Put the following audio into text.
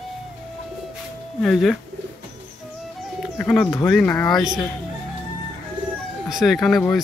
এই যে এখনো ধরি না, আইসে সে এখানে বসে।